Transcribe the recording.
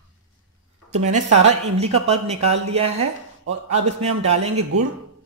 तो मैंने सारा इमली का पल्प निकाल लिया है और अब इसमें हम डालेंगे गुड़।